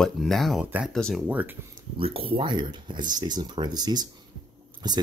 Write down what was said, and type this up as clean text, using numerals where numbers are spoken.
But now that doesn't work. Required, as it states in parentheses, it says.